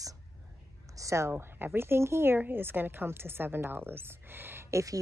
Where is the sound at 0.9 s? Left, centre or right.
Right.